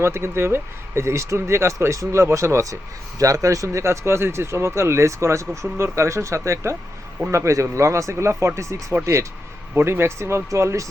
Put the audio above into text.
জামাতে কিন্তু হবে এই যে স্টোন দিয়ে কাজ করা, স্টোনগুলো বসানো আছে, জারকান স্টোন দিয়ে কাজ করা আছে, নিচে চমৎকার লেস করা আছে, খুব সুন্দর কালেকশন। সাথে একটা ওড়না পেয়ে যাবেন। লং আছে এগুলো 46 48, বডি ম্যাক্সিমাম 44।